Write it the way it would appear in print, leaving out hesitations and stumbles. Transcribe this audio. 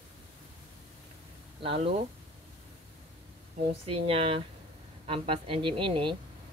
Lalu fungsinya ampas enzim ini.